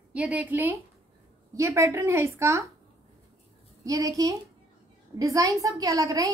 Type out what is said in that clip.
ये देख लें, ये पैटर्न है इसका। ये देखिए डिजाइन सब के अलग रहे।